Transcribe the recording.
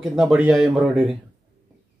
कितना बढ़िया है एम्ब्रॉयडरी।